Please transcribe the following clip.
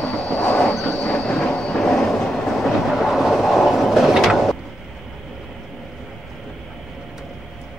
(no speech)